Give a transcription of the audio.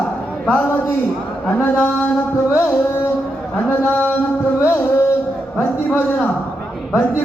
పార్వతి అన్నదాన ప్రభువే, అన్నదాన ప్రభువే. బంతి భోజనం, బంతి.